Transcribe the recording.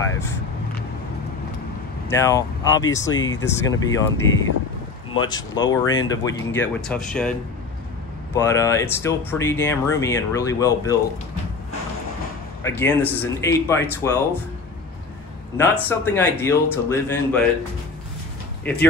Now, obviously, this is going to be on the much lower end of what you can get with TuffShed, but it's still pretty damn roomy and really well built. Again, this is an 8x12. Not something ideal to live in, but if